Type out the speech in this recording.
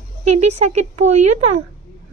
Bibi sakit puyuh ta?